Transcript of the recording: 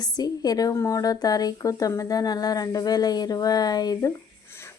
23వ తారీఖు 9వ నెల 2025.